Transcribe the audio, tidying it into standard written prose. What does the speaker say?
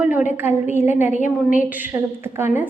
கல்வியில் நிறைய முன்னேற்றத்துக்கான.